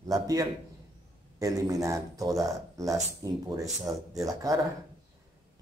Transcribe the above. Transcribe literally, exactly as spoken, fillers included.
La piel, eliminar todas las impurezas de la cara.